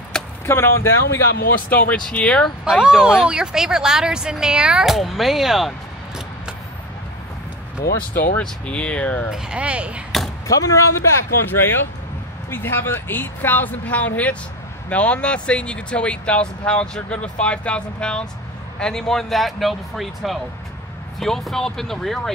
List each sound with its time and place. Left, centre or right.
0.1 s a sound: centre
0.5 s speech: left
2.0 s speech: centre
2.8 s speech: centre
8.1 s speech: centre
9.3 s speech: centre
10.5 s speech: left
11.4 s speech: left; by 22.3 s centre